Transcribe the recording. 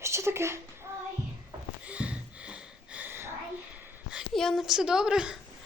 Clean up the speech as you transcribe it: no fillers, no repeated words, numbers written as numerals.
Що таке? Ай. Ай. Яна, все добре?